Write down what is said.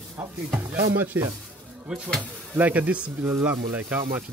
Half kg. How much here? Which one? Like this lamb, like how much?